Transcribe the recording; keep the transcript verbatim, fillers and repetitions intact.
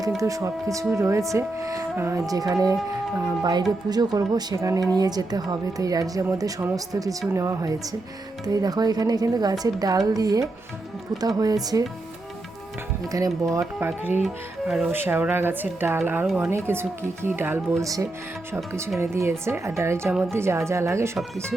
কিন্তু সব কিছুই রয়েছে। যেখানে বাইরে পুজো করব সেখানে নিয়ে যেতে হবে। তো এই ডালিটার মধ্যে সমস্ত কিছু নেওয়া হয়েছে। তো এই দেখো, এখানে কিন্তু গাছের ডাল দিয়ে পোতা হয়েছে। এখানে বট, পাকড়ি, আরও শেওড়া গাছের ডাল, আরও অনেক কিছু কী কী ডাল বলছে সব কিছু এখানে দিয়েছে। আর ডালিটার মধ্যে যা যা লাগে সব কিছু।